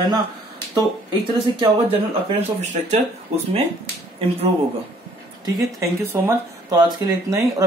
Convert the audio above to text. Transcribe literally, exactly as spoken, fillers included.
है ना। तो एक तरह से क्या होगा, general appearance of structure उसमें इंप्रूव होगा, ठीक है। Thank you so much. तो आज के लिए इतना ही। और।